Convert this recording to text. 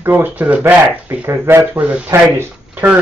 goes to the back because that's where the tightest turn